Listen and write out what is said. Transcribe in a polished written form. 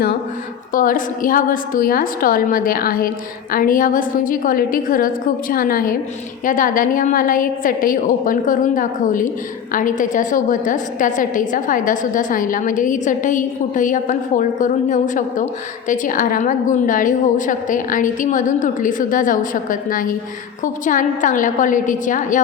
Purse ह्या वस्तू या स्टॉलमध्ये आहेत आणि या वस्तूंची क्वालिटी खरंच खूप छान आहे. या दादानी आम्हाला एक चटई ओपन करून दाखवली आणि त्याच्यासोबतच त्या चटईचा फायदासुद्धा सांगितला. म्हणजे ही चटई कुठेही आपण फोल्ड करून नेऊ शकतो, त्याची आरामात गुंडाळी होऊ शकते आणि ती मधून तुटलीसुद्धा जाऊ शकत नाही. खूप छान चांगल्या क्वालिटीच्या या.